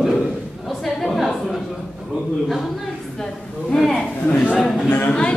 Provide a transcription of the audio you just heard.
O sende kalsın. Ha, bunlar ikisi zaten. He.